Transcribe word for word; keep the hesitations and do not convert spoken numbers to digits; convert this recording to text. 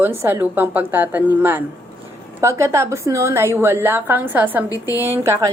Sa lupang pagtataniman. Pagkatapos noon ay wala kang sasambitin,